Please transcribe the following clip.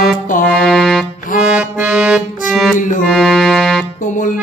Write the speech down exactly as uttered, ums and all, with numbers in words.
পা হাতে ছিল কোমল।